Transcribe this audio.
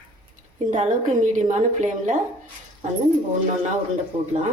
இந்த அளவுக்கு மீடியமான ஃப்ளேமில் வந்து நம்ம ஒன்று ஒன்றா உருண்டை போடலாம்.